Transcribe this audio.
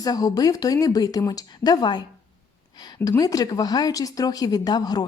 Загубив, то й не битимуть. Давай. Дмитрик, вагаючись трохи, віддав гроші.